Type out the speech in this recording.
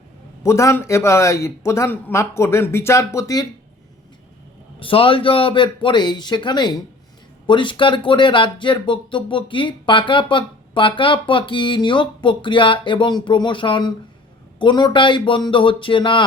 প্রধান মাফ করবেন, বিচারপতির সওয়াল জবাবের পরেই সেখানেই পরিষ্কার করে রাজ্যের বক্তব্য কি, পাকাপাকি নিয়োগ প্রক্রিয়া এবং প্রমোশন কোনোটাই বন্ধ হচ্ছে না।